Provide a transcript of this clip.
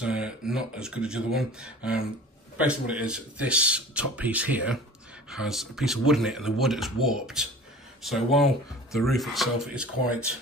Not as good as the other one. Basically what it is, this top piece here has a piece of wood in it, and the wood is warped. So while the roof itself is quite